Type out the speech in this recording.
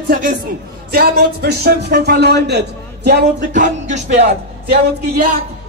Zerrissen. Sie haben uns beschimpft und verleumdet. Sie haben unsere Konten gesperrt. Sie haben uns gejagt.